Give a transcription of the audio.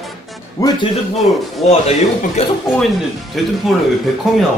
왜 데드풀? 와, 나 예고편 계속 보고 있는데 데드풀에 왜 베컴이 나와?